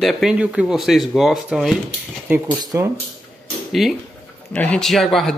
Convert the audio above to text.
Depende do que vocês gostam aí, tem costume. E a gente já guardou.